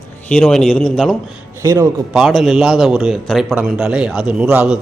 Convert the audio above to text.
Heroine இருந்திருந்தாலும் ஹீரோவுக்கு பாடல் இல்லாத ஒரு திரைப்படம் என்றாலே அது 100வது.